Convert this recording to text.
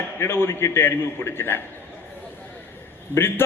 இடஒதுக்கீட்டை அறிமுகப்படுத்தினார்.